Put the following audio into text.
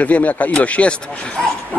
Wiemy, jaka ilość jest.